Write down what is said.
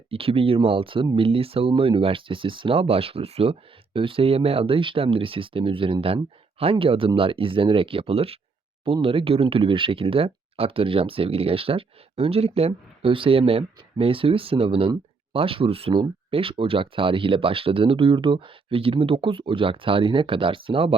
2026 Milli Savunma Üniversitesi sınav başvurusu ÖSYM aday işlemleri sistemi üzerinden hangi adımlar izlenerek yapılır? Bunları görüntülü bir şekilde aktaracağım sevgili gençler. Öncelikle ÖSYM, MSÜ sınavının başvurusunun 5 Ocak tarihiyle başladığını duyurdu ve 29 Ocak tarihine kadar sınav